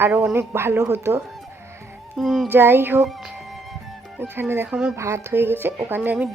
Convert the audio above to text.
আরও অনেক ভালো হতো। যাই হোক, এখানে দেখো আমার ভাত হয়ে গেছে। ওখানে আমি।